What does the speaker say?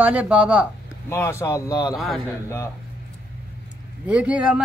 वाले बाबा। माशाअल्लाह, अल्हम्दुलिल्लाह। देखिएगा। मैं।